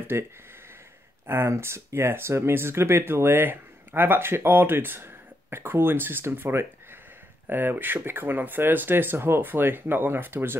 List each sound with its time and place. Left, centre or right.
0.1 s speech: right